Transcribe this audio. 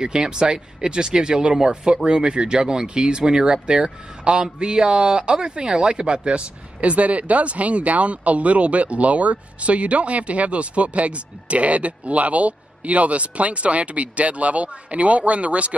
Your campsite. It just gives you a little more foot room if you're juggling keys when you're up there. The other thing I like about this is that it does hang down a little bit lower, so you don't have to have those foot pegs dead level. You know, the planks don't have to be dead level, and you won't run the risk